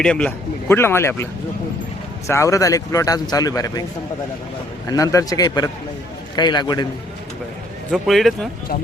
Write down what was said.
मीडियमला कुठला माल आहे आपला? आवरत आले प्लॉट अजून चालू आहे बऱ्यापैकी. आणि नंतरचे काही परत काही लागवड नाही. बरं, झोपळ इडच ना.